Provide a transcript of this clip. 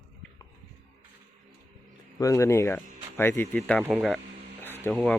เฟืองตัวนี้ก็ใครที่ติดตามผมก็ จะรู้ว่า